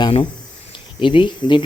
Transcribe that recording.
ఇది దీంట్లో.